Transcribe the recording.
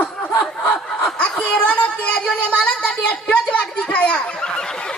આ કેરોનો કેરીઓ ને માલે ને તો ડેટ્યો જ વાગ દિખાયા.